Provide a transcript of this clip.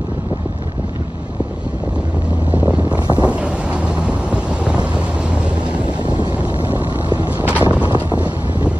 (no speech)